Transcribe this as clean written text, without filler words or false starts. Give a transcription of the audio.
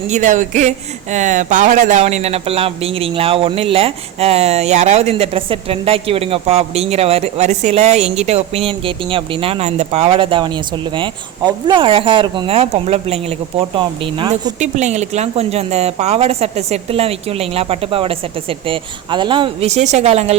சங்கீதாவுக்கு பாவாடை தாவணி நினப்பெல்லாம் அப்படிங்கிறீங்களா? ஒன்றும் இல்லை, யாராவது இந்த ட்ரெஸ்ஸை ட்ரெண்டாக்கி விடுங்கப்பா அப்படிங்கிற வரிசையில் எங்கிட்ட ஒப்பீனியன் கேட்டிங்க அப்படின்னா நான் இந்த பாவாடை தாவணியை சொல்லுவேன். அவ்வளோ அழகாக இருக்குங்க பொம்பளை பிள்ளைங்களுக்கு போட்டோம் அப்படின்னா. இந்த குட்டி பிள்ளைங்களுக்குலாம் கொஞ்சம் அந்த பாவாடை சட்டை செட்டுலாம் விற்கும் இல்லைங்களா, பட்டு பாவாடை சட்டை செட்டு, அதெல்லாம் விசேஷ காலங்களில்.